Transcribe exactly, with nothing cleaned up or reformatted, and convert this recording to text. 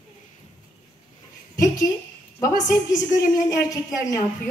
Peki baba sevgisi göremeyen erkekler ne yapıyor?